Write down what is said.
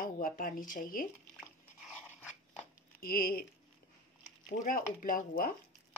हुआ पानी चाहिए। ये पूरा उबला हुआ।